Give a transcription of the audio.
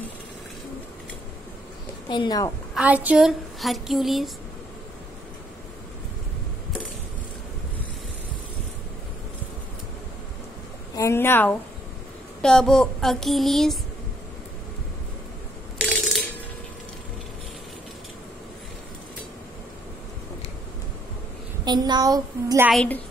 And now Archer Hercules. And now Turbo Achilles. And now Glide.